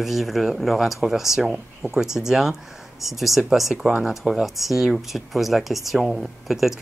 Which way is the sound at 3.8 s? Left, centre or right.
Centre.